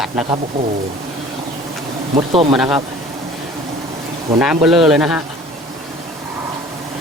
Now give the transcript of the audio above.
กัดนะครับโอ้โห มดส้มมานะครับ หัวน้ำเบลเลอร์เลยนะฮะ